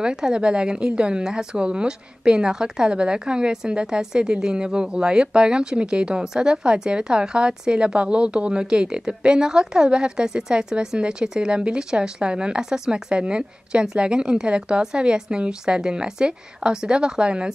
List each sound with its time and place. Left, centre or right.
0.0 s a woman's voice: centre